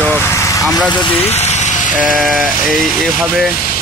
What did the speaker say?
তো আমরা যদি এভাবে।